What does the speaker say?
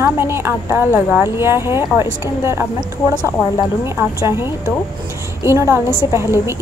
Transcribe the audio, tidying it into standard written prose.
हाँ, मैंने आटा लगा लिया है और इसके अंदर अब मैं थोड़ा सा ऑयल डालूँगी। आप चाहें तो इनो डालने से पहले भी।